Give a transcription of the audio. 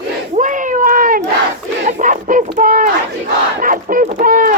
We want justice for justice for.